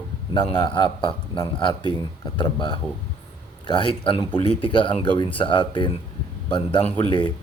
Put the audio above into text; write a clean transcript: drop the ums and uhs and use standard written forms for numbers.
nang-aapak ng ating katrabaho. Kahit anong politika ang gawin sa atin, bandang huli,